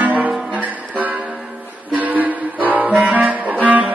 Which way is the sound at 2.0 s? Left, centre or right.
Right.